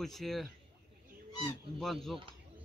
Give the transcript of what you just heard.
པོ་ཆེ་ནས་དགོངས་པ་རྫོགས།